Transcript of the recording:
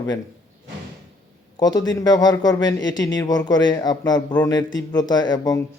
কতদিন ব্যবহার করবেন এটি নির্ভর করে আপনার ব্রণের তীব্রতা এবং